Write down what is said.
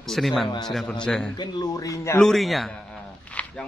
Seniman, Mas. Seniman bonsai. Mungkin lurinya. Lurinya. Ya, Mas, ya. Yang